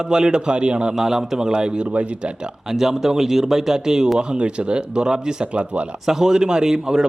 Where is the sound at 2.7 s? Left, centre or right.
Centre.